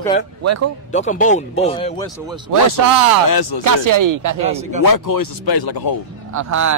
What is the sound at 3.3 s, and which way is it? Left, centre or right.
Speech, left.